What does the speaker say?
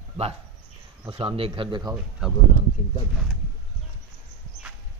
बस। और सामने एक घर दिखाओ, ठाकुर राम सिंह का घर।